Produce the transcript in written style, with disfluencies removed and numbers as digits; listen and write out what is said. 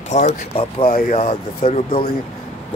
Park up by the Federal Building.